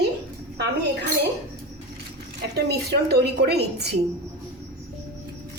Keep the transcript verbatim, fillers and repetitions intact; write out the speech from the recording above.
আমি এখানে একটা মিশ্রণ তৈরি করে নিচ্ছি।